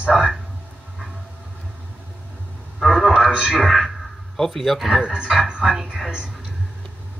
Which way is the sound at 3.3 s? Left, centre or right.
Right.